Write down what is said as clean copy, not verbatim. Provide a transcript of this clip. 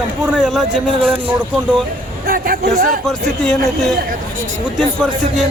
ಸಂಪೂರ್ಣ ಎಲ್ಲ ಜಮೀನುಗಳನ್ನು ನೋಡಿಕೊಂಡು ಹೆಸರು ಪರಿಸ್ಥಿತಿ ಏನೈತಿ, ಉದ್ದಿನ ಪರಿಸ್ಥಿತಿ.